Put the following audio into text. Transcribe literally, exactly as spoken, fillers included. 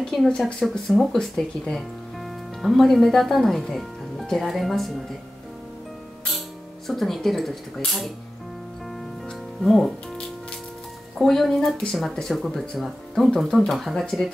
最近の着色すごく素敵で、あんまり目立たないであの生けられますので、外に生ける時とかやはりもう紅葉になってしまった植物はどんどんどんどん葉が散れて。